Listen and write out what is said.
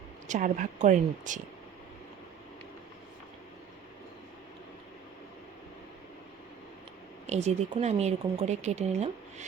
চার ভাগ করে নিচ্ছি। এই যে দেখুন, আমি এরকম করে কেটে নিলাম।